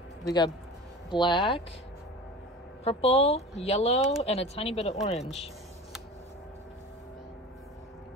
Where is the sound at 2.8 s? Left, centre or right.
Left.